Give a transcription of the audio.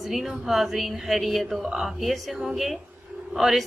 हाज़रीन खैरियत व आफ़ियत से होंगे और इस।